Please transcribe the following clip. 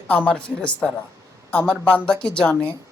আমার ফেরেশতারা, আমার বান্দা কি জানে?